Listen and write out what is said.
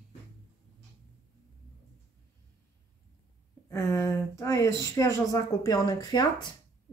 To jest świeżo zakupiony kwiat.